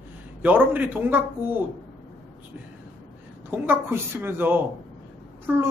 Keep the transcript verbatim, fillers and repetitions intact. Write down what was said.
여러분들이 돈 갖고 돈 갖고 있으면서 플루.